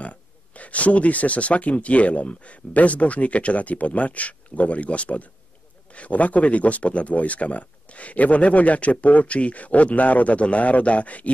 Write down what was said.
Sudi se sa svakim tijelom, bezbožnike će dati pod mač, govori Gospod. Ovako veli Gospod nad vojskama. Evo nevolja će poći od naroda do naroda i